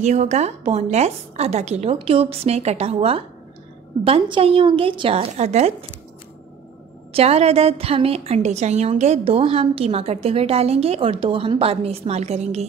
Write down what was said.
ये होगा बोनलेस आधा किलो क्यूब्स में कटा हुआ। बन चाहिए होंगे 4 अदद। 4 अदद हमें अंडे चाहिए होंगे। 2 हम कीमा करते हुए डालेंगे और 2 हम बाद में इस्तेमाल करेंगे।